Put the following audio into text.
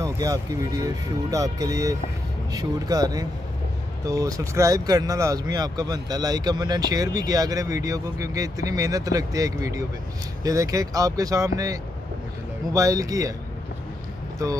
हो गया आपकी वीडियो शूट, आपके लिए शूट कर रहे हैं। तो सब्सक्राइब करना लाजमी आपका बनता है। Like comment and share भी किया करें वीडियो को, क्योंकि इतनी मेहनत लगती है एक वीडियो पे। ये देखें आपके सामने मोबाइल की है तो।